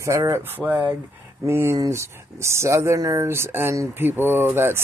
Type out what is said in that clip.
Confederate flag means Southerners and people that